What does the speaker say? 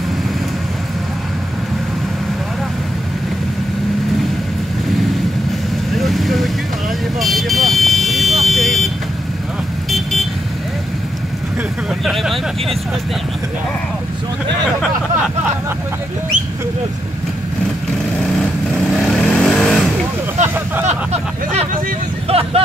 Voilà. Et l'autre qui le cul, voilà, il est mort, il est mort, il est mort, terrible. On dirait même qu'il est sous la terre. Vas-y, vas-y, vas-y.